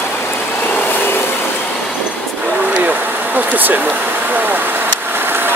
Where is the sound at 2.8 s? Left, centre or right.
Right.